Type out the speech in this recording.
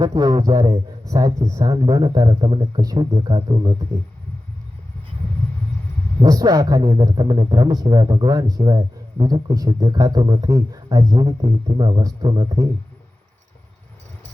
એવું જ્યારે સાચી શાન લ્યો ને ત્યારે તમને કશું દેખાતું નથી. વિશ્વ આખાની અંદર તમને બ્રહ્મ સિવાય, ભગવાન સિવાય બીજું કશું દેખાતું નથી. આ જેવી તેવી તેમાં વસ્તુ નથી.